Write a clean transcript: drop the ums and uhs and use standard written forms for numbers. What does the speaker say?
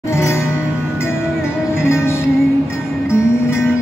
的任性。